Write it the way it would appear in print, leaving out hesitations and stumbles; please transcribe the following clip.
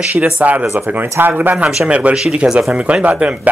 شیر سرد اضافه کنید. تقریبا همیشه مقدار شیری که اضافه می‌کنید باید به